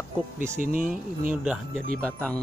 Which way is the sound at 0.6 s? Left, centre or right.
Right.